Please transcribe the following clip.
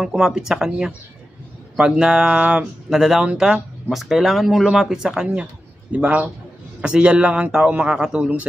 Kumapit sa Kanya. Pag nadadown ka, mas kailangan mong lumapit sa Kanya. Di ba? Kasi yan lang ang tao makakatulong sa